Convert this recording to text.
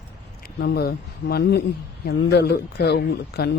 நம்ம மண் எந்த அளவுக்கு அவங்களுக்கு கண்.